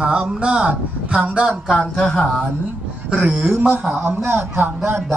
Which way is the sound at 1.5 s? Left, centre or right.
Centre.